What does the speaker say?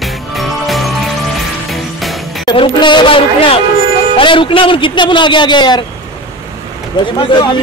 रुकना है भाई, रुकना। अरे रुकना, अपन कितने अपन आगे आ गया यार।